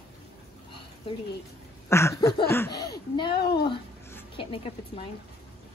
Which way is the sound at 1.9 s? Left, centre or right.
Centre.